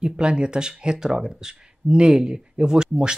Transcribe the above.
e planetas retrógrados. Nele, eu vou mostrar